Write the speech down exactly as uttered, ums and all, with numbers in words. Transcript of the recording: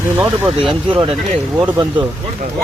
ನೀವು ನೋಡ್ಬೋದು, M G ರೋಡಲ್ಲಿ ಓಡ್ ಬಂದು.